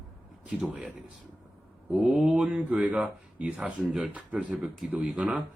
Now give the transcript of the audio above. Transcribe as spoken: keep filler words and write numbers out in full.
기도해야 되겠습니다. 온 교회가 이 사순절 특별 새벽 기도이거나.